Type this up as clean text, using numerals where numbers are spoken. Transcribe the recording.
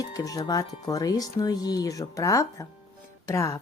Вживати корисну їжу, правда? Правда.